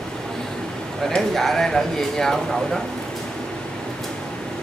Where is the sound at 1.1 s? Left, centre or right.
Centre.